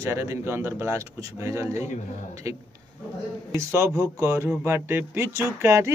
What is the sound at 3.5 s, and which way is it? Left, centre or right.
Speech, right.